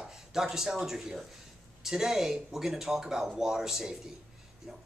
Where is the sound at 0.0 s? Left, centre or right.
Centre.